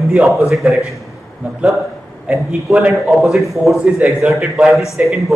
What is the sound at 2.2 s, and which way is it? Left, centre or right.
A man's voice, centre.